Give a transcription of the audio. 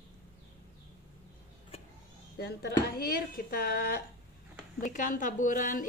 Dan terakhir kita berikan taburan